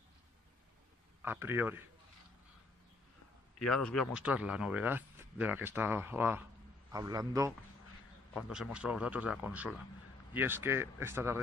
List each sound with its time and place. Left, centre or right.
1.2 s speech: centre
3.6 s speech: centre